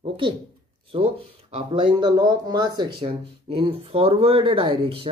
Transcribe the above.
Okay, so applying the law of mass action in forward direction.